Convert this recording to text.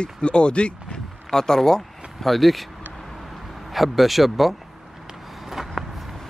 ال Audi A3 هاي ليك حبه شابه.